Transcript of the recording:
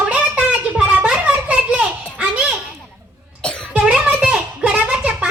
व तानाजी भराभर वर चढले आणि तेवढ्यामध्ये गडावरच्या.